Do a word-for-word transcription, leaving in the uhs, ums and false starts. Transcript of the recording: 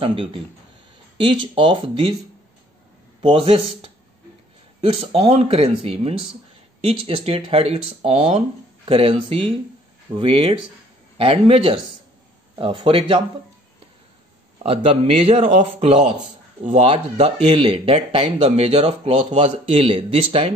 Duty. Each of these possessed its own currency, means each state had its own currency, weights and measures. Uh, for example, uh, the measure of cloths was the ele. That time the measure of cloth was ele. This time.